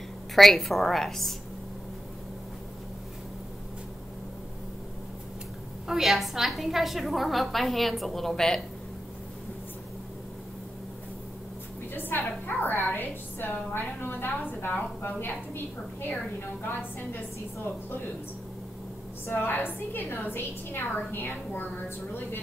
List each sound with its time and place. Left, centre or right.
0.4 s a woman's voice: centre
5.9 s a woman's voice: centre
11.9 s a woman's voice: left
19.2 s a woman's voice: left